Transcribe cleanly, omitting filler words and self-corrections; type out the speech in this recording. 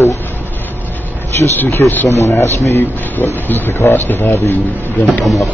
Just in case someone asks me, what is the cost of having them come up?